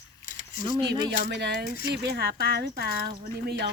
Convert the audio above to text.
น้องเมย์ กี้ไม่ยอมไปไหนกี้ไปหาปลาหรือเปล่าวันนี้ไม่ยอม